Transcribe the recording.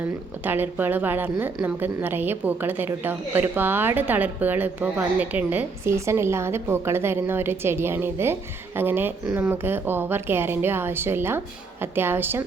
തളിർപ്പുകൾ വളർന്ന് നമുക്ക് നിറയെ പൂക്കൾ തരും കേട്ടോ. ഒരുപാട് തളിർപ്പുകൾ ഇപ്പോൾ വന്നിട്ടുണ്ട്. സീസൺ ഇല്ലാതെ പൂക്കൾ തരുന്ന ഒരു ചെടിയാണിത്. അങ്ങനെ നമുക്ക് ഓവർ കെയറിന്റെ ആവശ്യമില്ല. അത്യാവശ്യം.